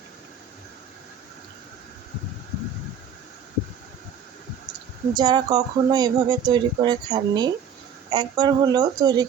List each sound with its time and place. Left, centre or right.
5.1 s speech: centre